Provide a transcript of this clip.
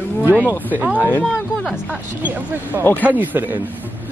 You're not fitting that in. Oh my god, that's actually a rip-off. Or can you fit it in?